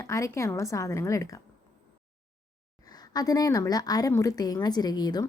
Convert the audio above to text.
അരയ്ക്കാനുള്ള സാധനങ്ങൾ എടുക്കാം. അതിനായി നമ്മൾ അരമുറി തേങ്ങ ചിരകിയതും.